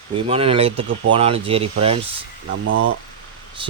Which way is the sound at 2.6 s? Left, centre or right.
Right.